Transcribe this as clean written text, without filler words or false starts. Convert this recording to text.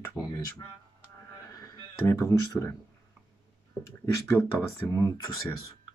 Bom mesmo. Também pela mistura. Este piloto estava a ser muito sucesso.